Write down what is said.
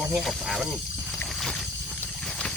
แห้งปลามัน